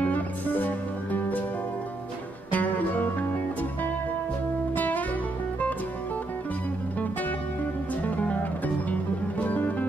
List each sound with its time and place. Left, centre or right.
0.0 s music: left
2.5 s music: left
4.7 s music: left
8.0 s music: left